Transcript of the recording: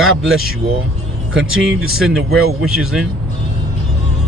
God bless you all. Continue to send the well wishes in.